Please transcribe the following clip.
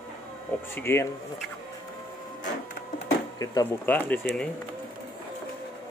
Oksigen. Kita buka di sini.